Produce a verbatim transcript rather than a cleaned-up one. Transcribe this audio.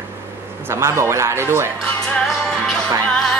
สามารถบอกเวลาได้ด้วย ไป